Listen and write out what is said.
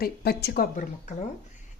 పచ్చి కొబ్బరి ముక్కలు.